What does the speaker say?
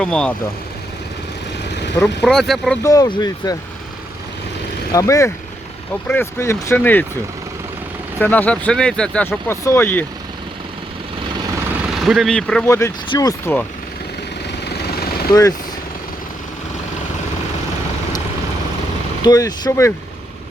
Громада. Праця продовжується, а ми оприскуємо пшеницю. Це наша пшениця, ця, що по сої. Будемо її приводити в чувство. Тобто, що ми